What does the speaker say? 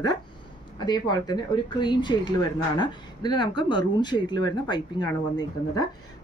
അതേപോലെ തന്നെ ഒരു ക്രീം ഷെയ്ഡിൽ വരുന്നതാണ്. ഇതിൽ നമുക്ക് മെറൂൺ ഷെയ്ഡിൽ വരുന്ന പൈപ്പിംഗ് ആണ് വന്നിരിക്കുന്നത്.